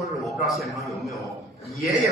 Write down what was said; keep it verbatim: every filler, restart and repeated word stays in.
是我不知道现场有没有爷爷。